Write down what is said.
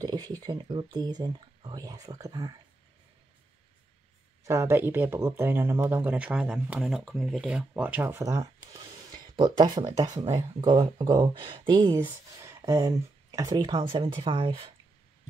If you can rub these in. Oh yes, look at that. So I bet you'd be able to rub them in on a mould. I'm going to try them on an upcoming video. Watch out for that. But definitely, definitely go. These are £3.75.